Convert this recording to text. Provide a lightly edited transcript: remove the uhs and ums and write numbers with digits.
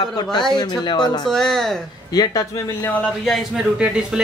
आपको टच में मिलने वाला है। ये टच में मिलने वाला भैया, इसमें रोटेट डिस्प्ले।